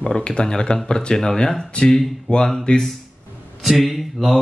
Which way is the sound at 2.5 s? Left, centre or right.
Left.